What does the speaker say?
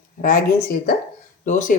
ராகியும் சேர்த்தா தோசை.